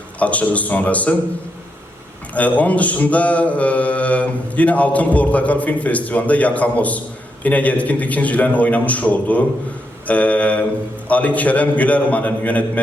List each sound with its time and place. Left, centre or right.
0.2 s mantra: left
2.3 s mantra: left